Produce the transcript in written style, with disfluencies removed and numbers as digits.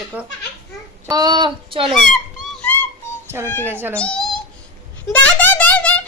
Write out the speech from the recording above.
ও চলো চলো, ঠিক আছে, চলো। দাদা দাদা।